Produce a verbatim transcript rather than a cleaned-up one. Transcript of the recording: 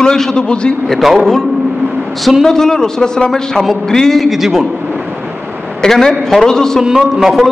শুধু বুঝি, এটাও ভুল। সুন্নত হলো রসুলুল্লাহ সাল্লামের সামগ্রিক জীবন। এখানে ফরজ সুন্নত, নফল।